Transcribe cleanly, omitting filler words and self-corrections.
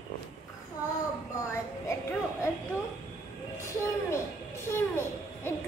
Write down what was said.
Cowboy. Itu Kimmy, Kimmy. Itu.